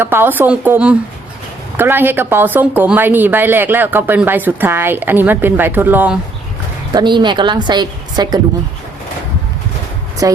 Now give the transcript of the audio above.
ระเป๋าทรงกลม กำลังเฮ็ดกระเป๋าทรงกลมใบนี้ใบแรกแล้วก็เป็นใบสุดท้าย อันนี้มันเป็นใบทดลอง ตอนนี้แม่กำลังใส่กระดุม ใส่